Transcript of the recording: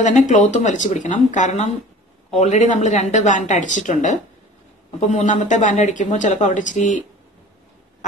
തന്നെ ക്ലോത്തും വലിച്ചു പിടിക്കണം, കാരണം ഓൾറെഡി നമ്മൾ 2 ബാൻഡ് അടിച്ചിട്ടുണ്ട്. അപ്പോൾ മൂന്നാമത്തെ ബാൻഡ് അടിക്കുമ്പോൾ ചിലപ്പോൾ അവിടെ ഇച്ചിരി